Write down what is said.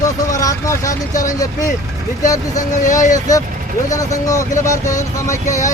కోసం వారు ఆత్మ సాధించారని చెప్పి విద్యార్థి సంఘం ఏఐఎస్ఎఫ్, యువజన సంఘం అఖిల భారత యువజన సమాఖ్య.